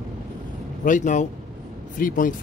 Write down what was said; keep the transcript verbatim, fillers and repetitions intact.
Right now three point.